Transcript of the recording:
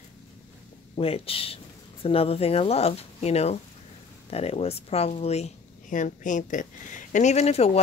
Which is another thing I love, you know, that it was probably hand painted. And even if it